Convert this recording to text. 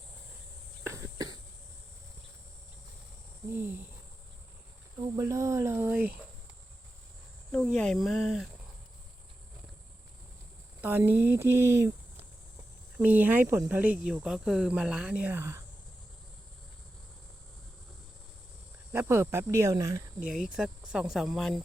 นี่ ลูกเบ้อเร่อเลย ลูกใหญ่มาก ตอนนี้ที่มีให้ผลผลิตอยู่ก็คือมะระเนี่ยแหละค่ะ แล้วเผลอแป๊บเดียวนะ เดี๋ยวอีกสัก2-3 วัน